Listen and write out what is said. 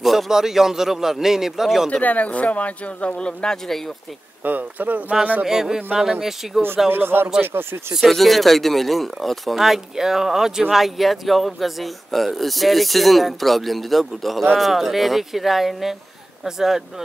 Kitabları yandırıblar, neyniblər, yandırıblar. 6 dənə uşaq var ki, orada olub, nə cürə yoxdur. Mənim evim, mənim eşiyi orada olub. Özünüzü təqdim eləyin, ad familiya. Hacı Həqiqət, Yaqub qızı. Hə, sizin problemdir də burada hal-hazırda. Lerik rayonunun, məsələn,